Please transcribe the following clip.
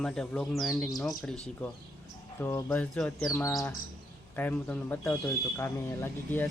માટે વ્લોગનું એન્ડિંગ ન કરી શકો. તો બસ જો અત્યારમાં કાંઈ હું તમને બતાવતો હોય તો કામે લાગી ગયા.